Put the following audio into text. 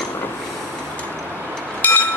(no speech)